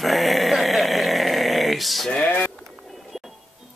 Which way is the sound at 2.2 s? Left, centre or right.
Left.